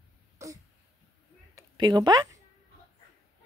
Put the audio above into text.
Pigopa?